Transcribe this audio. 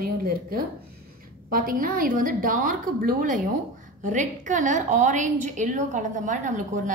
இதில் இருக்குது. பார்த்தீங்கன்னா இது வந்து dark ப்ளூலையும் red colour orange yellow கலந்த மாதிரி நம்மளுக்கு ஒரு